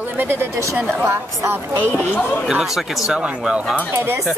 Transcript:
Limited edition box of 80. It looks like it's selling well, huh? It is.